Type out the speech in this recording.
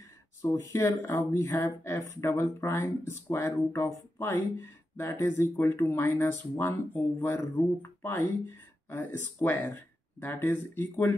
So here we have f double prime square root of pi, that is equal to minus 1 over root pi square, that is equal